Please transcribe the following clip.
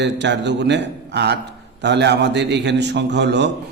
4 দুগুণে 8। তাহলে আমাদের এখানে সংখ্যা হলো।